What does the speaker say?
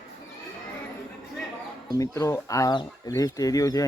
મિત્રો, આ રેસ્ટ એરિયો છે.